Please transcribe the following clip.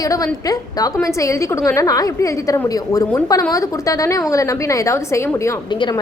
வந்துட்டு டாக்குமெண்ட்ஸை எழுதி கொடுங்கன்னா நான் எப்படி எழுதி தர முடியும்? ஒரு முன்பணமாவது கொடுத்தா தானே உங்களை நம்பி நான் ஏதாவது செய்ய முடியும் அப்படிங்கிற மாதிரி.